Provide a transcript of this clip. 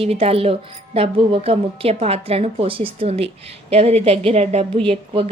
జీవితాల్లో డబ్బు ఒక ముఖ్య పాత్రను పోషిస్తుంది. ఎవరి దగ్గర డబ్బు ఎక్కువగా.